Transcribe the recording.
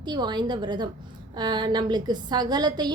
வாய்ந்த விரதம். நம்மளுக்கு சகலத்தையும்.